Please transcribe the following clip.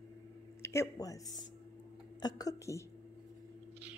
It was a cookie.